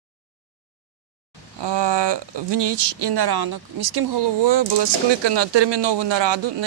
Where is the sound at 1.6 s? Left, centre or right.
Right.